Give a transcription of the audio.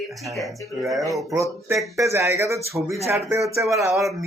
ঠিক আছে। তো যাই হোক, প্রত্যেকটা জায়গাতে ছবি ছাড়তে হচ্ছে, আবার আবার।